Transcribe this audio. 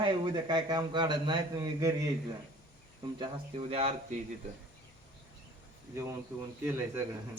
काय उद्या काय काम काढत नाही, तुम्ही घरी यायचं. तुमच्या हस्ते उद्या आरती आहे तिथं. जेवण पिवून केलंय सगळं.